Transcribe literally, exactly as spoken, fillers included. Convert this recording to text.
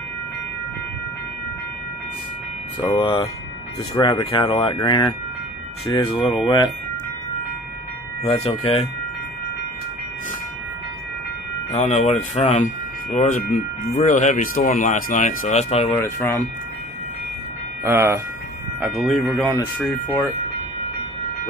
So, uh, just grabbed a Cadillac grainer. She is a little wet. But that's okay. I don't know what it's from. There was a real heavy storm last night, so that's probably where it's from. Uh, I believe we're going to Shreveport.